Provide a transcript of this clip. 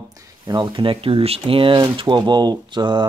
and all the connectors, and 12 volt.